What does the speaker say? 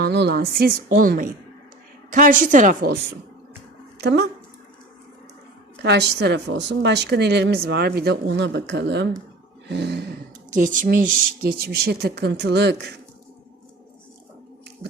Olan siz olmayın. Karşı taraf olsun. Tamam. Karşı taraf olsun. Başka nelerimiz var? Bir de ona bakalım. Geçmiş, geçmişe takıntılık. Bu